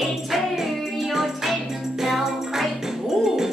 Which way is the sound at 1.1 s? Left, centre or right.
Centre.